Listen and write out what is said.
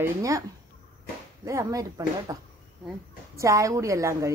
കഴിഞ്ഞ് ഇതേ അമ്മ ഇരിപ്പുണ്ട് കേട്ടോ. ചായ കൂടിയെല്ലാം കഴിഞ്ഞ്.